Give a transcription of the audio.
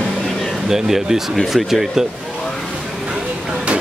Then they have this refrigerated.